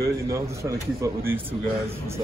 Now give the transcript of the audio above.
Good, you know, just trying to keep up with these two guys.